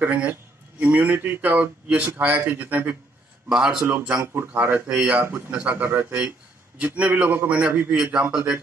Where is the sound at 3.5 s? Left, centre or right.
Centre.